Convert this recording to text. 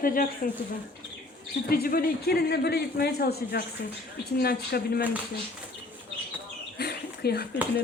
Yırtacaksın kızım. Streci böyle iki elinle böyle yırtmaya çalışacaksın. İçinden çıkabilmen için. Kıyafetine.